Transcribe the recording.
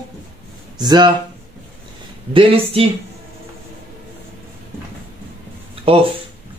The density of.